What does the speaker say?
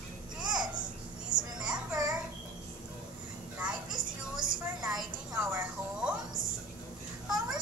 Kids, please remember, light is used for lighting our homes, our